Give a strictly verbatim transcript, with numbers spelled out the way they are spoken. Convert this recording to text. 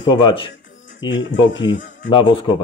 Szlifować i boki nawoskować.